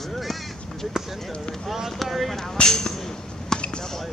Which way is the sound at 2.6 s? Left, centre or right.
Left.